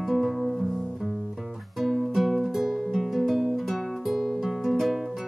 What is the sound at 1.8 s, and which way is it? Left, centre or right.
Music, centre.